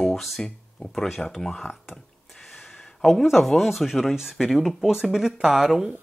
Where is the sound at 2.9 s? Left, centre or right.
Centre.